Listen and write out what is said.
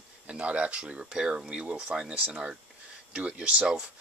and not actually repair. And we will find this in our do-it-yourself.